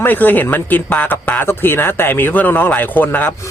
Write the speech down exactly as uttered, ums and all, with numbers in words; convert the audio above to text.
ไม่เคยเห็นมันกินปลากับตาสักทีนะ แต่มีเพื่อนๆน้องๆหลายคนนะครับ